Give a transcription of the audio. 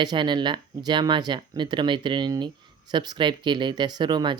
चॅनलला ज्या माझ्या मित्रमैत्रिणींनी सबस्क्राईब केले त्या सर्व माझ्या.